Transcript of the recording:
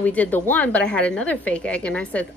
We did the one, but I had another fake egg, and I said,